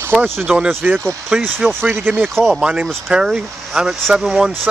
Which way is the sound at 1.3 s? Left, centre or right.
Centre.